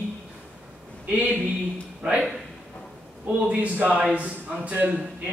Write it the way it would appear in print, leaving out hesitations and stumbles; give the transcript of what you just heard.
AB, right? All these guys until